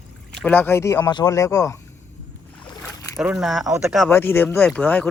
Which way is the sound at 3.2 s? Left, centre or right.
Centre.